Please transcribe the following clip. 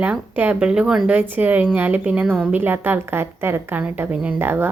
എല്ലാം ടേബിളിൽ കൊണ്ടുവച്ച് കഴിഞ്ഞാൽ പിന്നെ നോമ്പില്ലാത്ത ആൾക്കാർ തിരക്കാണ് കേട്ടോ പിന്നെ ഉണ്ടാവുക.